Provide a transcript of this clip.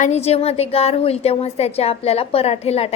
आणि जेव्हा ते गार होईल तेव्हाच त्याचे आपल्याला पराठे लाटायचे.